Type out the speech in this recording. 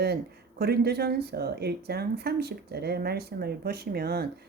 고린도전서 1장 30절의 말씀을 보시면.